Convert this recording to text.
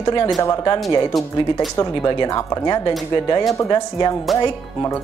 Fitur yang ditawarkan yaitu grippy tekstur di bagian uppernya dan juga daya pegas yang baik. Menurut